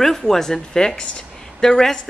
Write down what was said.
Roof wasn't fixed. The rest